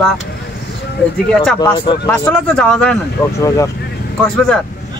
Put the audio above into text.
বা এদিকে। আচ্ছা, বাঁশতলা তো যাওয়া যায় না? কক্সবাজার। কক্সবাজার।